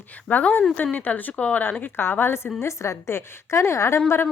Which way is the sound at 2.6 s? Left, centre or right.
Left.